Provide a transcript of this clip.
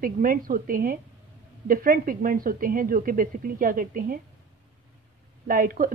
Pigments होते हैं, different pigments होते हैं जो कि बेसिकली क्या करते हैं, लाइट को।